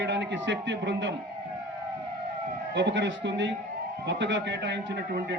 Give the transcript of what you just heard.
చేయడానికి శక్తి బృందం ఉపకరిస్తుంది. కొత్తగా కేటాయించినటువంటి.